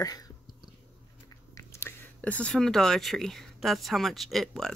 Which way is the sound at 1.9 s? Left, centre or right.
Left.